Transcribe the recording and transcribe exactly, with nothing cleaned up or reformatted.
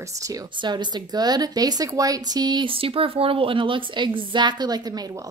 too. So just a good basic white tee, super affordable, and it looks exactly like the Madewell.